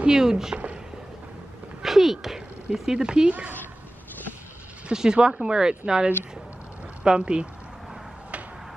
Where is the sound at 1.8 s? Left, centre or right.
Centre.